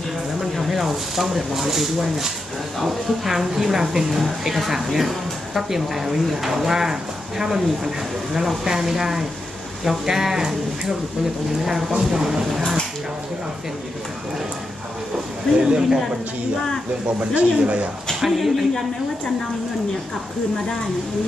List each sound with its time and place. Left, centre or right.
0.6 s speech: centre
15.5 s a man's voice: right
17.2 s speech: right
18.2 s speech: centre